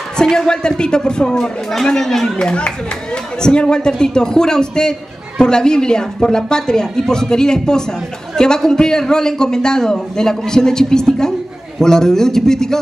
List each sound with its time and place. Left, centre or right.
0.2 s a man's voice: centre
2.3 s a man's voice: centre